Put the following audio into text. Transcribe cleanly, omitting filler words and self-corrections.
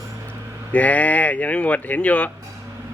แย่ยังไม่หมดเห็นอยู่